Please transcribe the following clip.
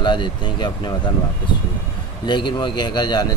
देते हैं कि अपने वतन वापस चलो, लेकिन वो कहकर जाने।